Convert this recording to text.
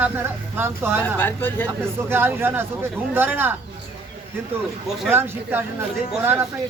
আপনার ক্লান্ত হয় না, আপনার চোখে আলিশ হয় না, চোখে ঘুম ধরে না, কিন্তু কোরআন শিখতে আসেন না। যে কোরআন আপনাকে।